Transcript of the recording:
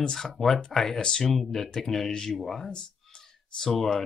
What I assumed the technology was. So